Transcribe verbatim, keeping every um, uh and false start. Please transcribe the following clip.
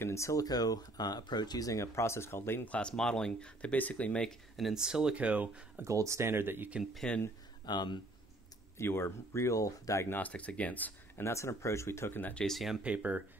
An in silico uh, approach using a process called latent class modeling to basically make an in silico gold standard that you can pin um, your real diagnostics against. And that's an approach we took in that J C M paper.